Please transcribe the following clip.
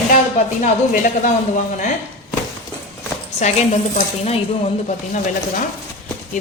ரெண்டாவது பார்த்தீங்கன்னா அதுவும் விளக்கு தான் வந்து வாங்கினேன். செகண்ட் வந்து பார்த்தீங்கன்னா இதுவும் வந்து பார்த்தீங்கன்னா விளக்கு தான்.